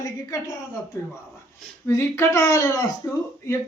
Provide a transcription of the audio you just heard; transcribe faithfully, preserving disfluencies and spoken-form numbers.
की कटाळा जातोय बाबा, म्हणजे कटाळा आलेला असतो एक.